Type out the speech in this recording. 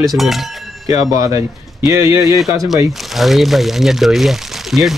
40 रुपये। क्या बात है जी। ये कासिम भाई। अरे भाई ये डोई है। ये।